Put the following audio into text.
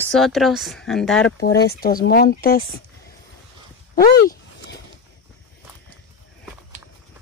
Nosotros andar por estos montes. ¡Uy!